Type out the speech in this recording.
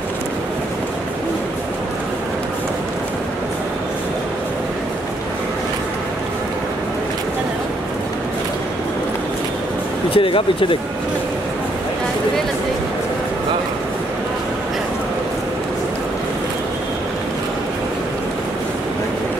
पीछे देखा, पीछे देख।